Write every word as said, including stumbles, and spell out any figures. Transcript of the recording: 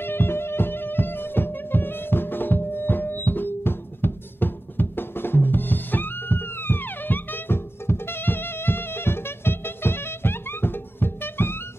(no speech)